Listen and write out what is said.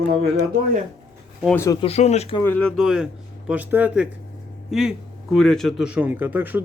Вона виглядає. Ось тушоночка виглядає, паштетик і куряча тушонка. Так що.